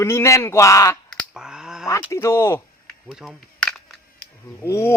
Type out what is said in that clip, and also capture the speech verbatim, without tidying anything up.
นี่แน่นกว่า ปา ปัดติโท คุณผู้ชม โอ้